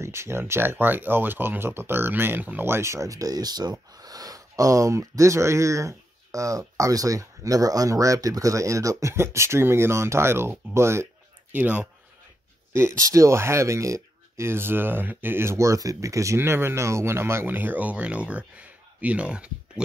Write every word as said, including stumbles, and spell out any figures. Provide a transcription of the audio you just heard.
You know, Jack White always called himself the third man from the White Stripes days. So, um, this right here, uh, obviously never unwrapped it because I ended up streaming it on Tidal, but you know, it still having it is, uh, is worth it because you never know when I might wanna hear Over and Over, you know,